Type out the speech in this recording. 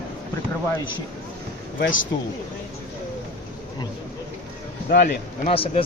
Прикриваючи весь тулуб. Далі у нас іде.